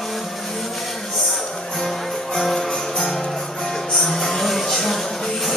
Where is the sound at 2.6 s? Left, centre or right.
Centre.